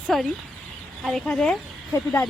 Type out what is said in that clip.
Sorry. আর এখানে খেপি দাঁড়িয়ে।